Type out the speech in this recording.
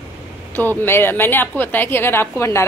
तो मैंने आपको बताया कि अगर आपको भंडारा